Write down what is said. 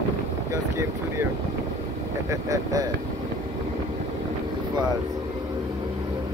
Just came through there. The falls.